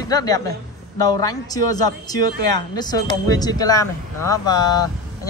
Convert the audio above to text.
Rất đẹp này, đầu rãnh chưa dập chưa tòe, nước sơn còn nguyên trên cái lam này. Đó, và anh